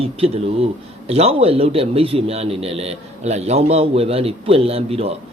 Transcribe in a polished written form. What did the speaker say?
ဖြစ်တယ်လို့အရောင်းအဝယ်လုပ်တဲ့မိတ်ဆွေများအနေနဲ့လည်းဟလာရောင်းပန်းဝယ်ပန်းတွေပွင့်လန်းပြီးတော့။